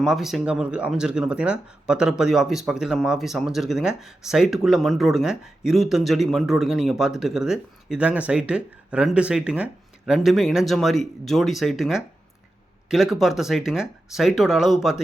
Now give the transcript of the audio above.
நம்ம ஆஃபீஸ் எங்கே அமைஞ்சிருக்குன்னு பார்த்தீங்கன்னா, பத்திரப்பதிவு ஆஃபீஸ் பக்கத்தில் நம்ம ஆஃபீஸ் அமைஞ்சிருக்குதுங்க. சைட்டுக்குள்ளே மண் ரோடுங்க, 25 அடி மண் ரோடுங்க. நீங்கள் பார்த்துட்டு இருக்கிறது இதுதாங்க சைட்டு. ரெண்டு சைட்டுங்க, ரெண்டுமே இணைஞ்ச மாதிரி ஜோடி சைட்டுங்க. கிழக்கு பார்த்த சைட்டுங்க. சைட்டோட அளவு.